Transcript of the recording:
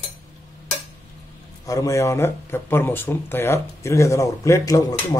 அருமையான pepper mushroom தயார். இருங்க, இதெல்லாம் ஒரு பிளேட்டில் உங்களுக்கு.